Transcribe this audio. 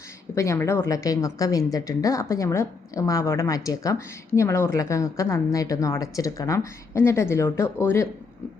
ഇപ്പോൾ നമ്മുടെ ഉരുളക്കിഴങ്ങൊക്കെ വെന്തിട്ടുണ്ട്. അപ്പോൾ നമ്മൾ മാവവിടെ മാറ്റിയേക്കാം. ഇനി നമ്മൾ ഉരുളക്കിഴങ്ങൊക്കെ നന്നായിട്ടൊന്ന് ഉടച്ചെടുക്കണം. എന്നിട്ട് അതിലോട്ട് ഒരു